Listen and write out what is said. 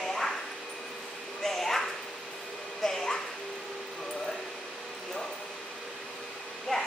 Back, back, back. Good. Heel. Yes.